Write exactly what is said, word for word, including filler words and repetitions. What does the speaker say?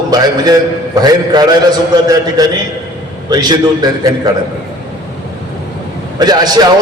बाहेर म्हणजे बाहेर काढायला सुद्धा त्या ठिकाणी पैसे देऊन त्या ठिकाणी काढायला, म्हणजे अशी अवस्था.